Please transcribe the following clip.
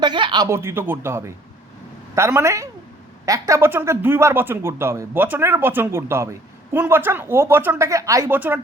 আবর্তিত করতে হবে। তার মানে একটা বচনকে দুইবার বচন করতে হবে, বচনের বচন করতে হবে। কোন বচন? ও বচনটাকে আই বচনের।